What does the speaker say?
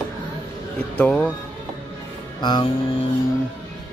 Ito ang